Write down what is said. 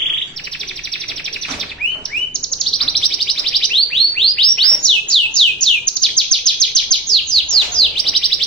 (no speech)